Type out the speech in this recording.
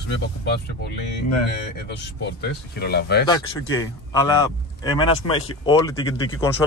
Σημείο που ακουμπάς πιο πολύ είναι εδώ στις πόρτες, οι χειρολαβές. Εντάξει, οκ. Αλλά εμένα, ας πούμε, έχει όλη την κεντρική κονσόλα.